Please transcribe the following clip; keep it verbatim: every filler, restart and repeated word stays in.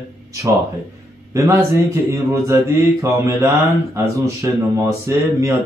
چاهه. به محض اینکه این رو زدی کاملا از اون شن و ماسه میاد.